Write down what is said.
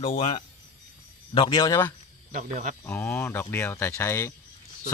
ดูฮะ ดอกเดียวใช่ปะ ดอกเดียวครับ อ๋อ ดอกเดียวแต่ใช้